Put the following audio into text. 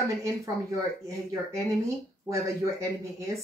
Coming in from your enemy, whoever your enemy is.